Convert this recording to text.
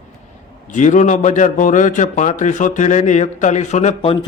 જીરુનો બજાર ભાવ રહ્યો છે 3500થી લઈને 4175.